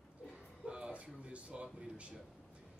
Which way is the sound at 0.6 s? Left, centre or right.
Right.